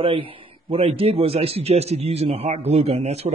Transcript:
What I did was I suggested using a hot glue gun. That's what